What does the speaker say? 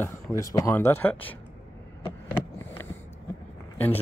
Lives behind that hatch. Engine.